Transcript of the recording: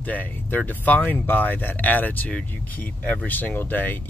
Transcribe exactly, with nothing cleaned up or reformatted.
Day. They're defined by that attitude you keep every single day.